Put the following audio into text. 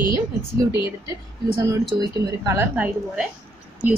ചെയ്യും. എക്സിക്യൂട്ട് ചെയ്തിട്ട് യൂസറിനോട് ചോദിക്കും ഒരു കളർ ഇതുപോലെ.